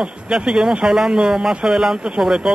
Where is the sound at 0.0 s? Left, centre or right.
Centre.